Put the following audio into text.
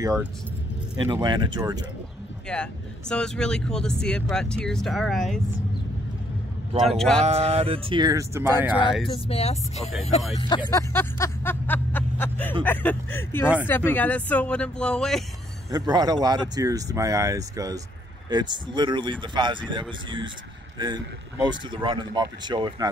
Arts in Atlanta, Georgia. Yeah, so it was really cool to see. It brought tears to our eyes. Brought a lot of tears to my eyes. His mask. Okay, now I can get it. He was stepping on it so it wouldn't blow away. It brought a lot of tears to my eyes because it's literally the Fozzie that was used in most of the run of the Muppet Show, if not